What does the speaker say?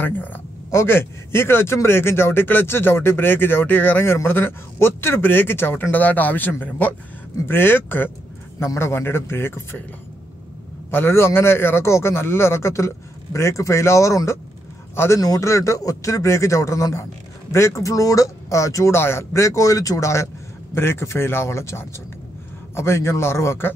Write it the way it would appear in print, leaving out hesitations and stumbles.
ഇറങ്ങി വരാം. ഓക്കെ, ഈ ക്ലച്ചും ബ്രേക്കും ചവിട്ടി, ക്ലച്ച് ചവിട്ടി, ബ്രേക്ക് ചവിട്ടി ഇറങ്ങി വരുമ്പോഴത്തേന് ഒത്തിരി ബ്രേക്ക് ചവിട്ടേണ്ടതായിട്ട് ആവശ്യം വരുമ്പോൾ ബ്രേക്ക്, നമ്മുടെ വണ്ടിയുടെ ബ്രേക്ക് ഫെയിലാവും. പലരും അങ്ങനെ ഇറക്കമൊക്കെ നല്ല ഇറക്കത്തിൽ ബ്രേക്ക് ഫെയിലാവാറുണ്ട്. അത് ന്യൂട്രലിട്ട് ഒത്തിരി break ചവിട്ടുന്നതുകൊണ്ടാണ്. Brake fluid ചൂടായാൽ, break oil ചൂടായാൽ break ഫെയിലാവാനുള്ള chance ഉണ്ട്. അപ്പോൾ ഇങ്ങനെയുള്ള അറിവൊക്കെ.